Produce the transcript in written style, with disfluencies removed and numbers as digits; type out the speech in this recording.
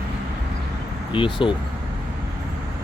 อีซูซุ